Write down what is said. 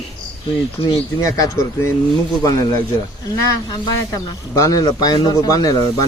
তুমি তুমি তুমি এক কাজ করো, তুমি নুপুর বানালে এক জোড়া। না, আমি বানাইতাম না। বানালো, পায়ের নুপুর বানালো।